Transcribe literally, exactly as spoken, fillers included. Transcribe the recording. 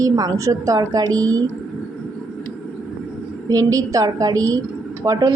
মাংসর তরকারি, ভেন্ডির তরকারি, পটল।